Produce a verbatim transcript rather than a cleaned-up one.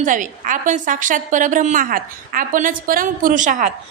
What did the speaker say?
जावे. आपण साक्षात परब्रह्म आहात. आपणच परमपुरुष आहात.